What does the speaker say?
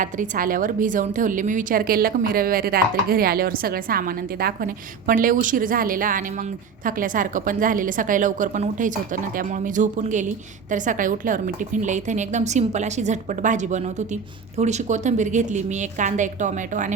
रात्रीच आल्यावर भिजवून ठेवले. मी विचार केला की मी रविवारी रात्री घरी आल्यावर सगळं सामान आणि ते दाखवणे, पण लय उशीर झालेला आणि मग थकल्यासारखं पण झालेलं. सकाळी लवकर पण उठायचं होतं ना, त्यामुळे मी झोपून गेली. तर सकाळी उठल्यावर मी टिफिनला इथे एकदम सिंपल अशी झटपट भाजी बनवत होती. थोडीशी कोथिंबीर घेतली मी, एक कांदा, एक टोमॅटो आणि.